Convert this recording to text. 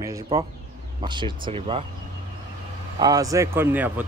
בו, מכשיר צריבה. זה כל מיני עבודות.